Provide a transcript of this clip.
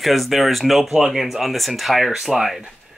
Because there is no plugins on this entire slide.